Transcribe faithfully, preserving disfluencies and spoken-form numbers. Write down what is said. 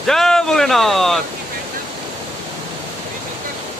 Jai Bholenath.